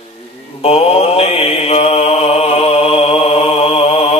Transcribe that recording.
بولی۔